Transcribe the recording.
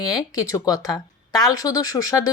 নিয়ে কিছু কথা। তাল শুধু সুস্বাদু।